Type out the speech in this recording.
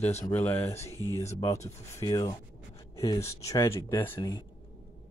Doesn't realize he is about to fulfill his tragic destiny.